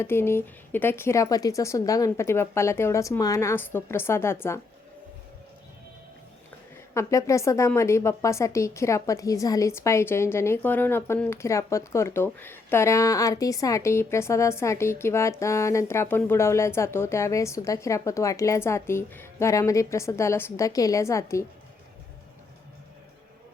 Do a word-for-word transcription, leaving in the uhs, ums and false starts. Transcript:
पद्धतीने इथं खिरापतीचा सुद्धा गणपती बाप्पाला तेवढाच मान असतो प्रसादाचा. आपल्या प्रसादामध्ये बाप्पासाठी खिरापत ही झालीच पाहिजे, जेणेकरून आपण खिरापत करतो तर आरतीसाठी, प्रसादासाठी किंवा नंतर आपण बुडवल्या जातो त्यावेळेससुद्धा खिरापत वाटल्या जाते, घरामध्ये प्रसादालासुद्धा केल्या जाते.